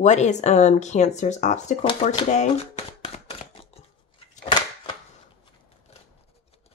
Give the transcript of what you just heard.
What is Cancer's obstacle for today?